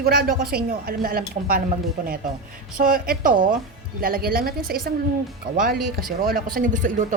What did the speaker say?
Sigurado ako sa inyo, alam na alam kung paano magluto nito. So, ito, ilalagay lang natin sa isang kawali, kasirola, kung saan nyo gusto iluto.